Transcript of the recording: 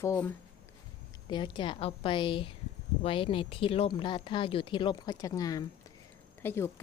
โฟม เดี๋ยวจะเอาไป ไว้ในที่ร่มแล้วถ้าอยู่ที่ร่มก็จะงาม ถ้าอยู่